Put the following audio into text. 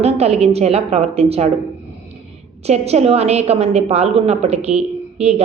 కలిగించేలా ప్రవర్తించాడు. చర్చలో అనేక మంది పాల్గొన్నప్పటికీ ఈ